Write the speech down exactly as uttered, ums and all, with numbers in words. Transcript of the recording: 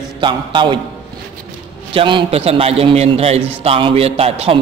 តង់តូចអញ្ចឹងបើសិនបើយើងមាន resistance វាតែធំ។